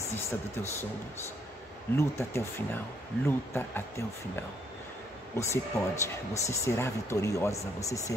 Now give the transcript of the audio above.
Desista dos teus sonhos. Luta até o final, luta até o final. Você pode, você será vitoriosa, você será.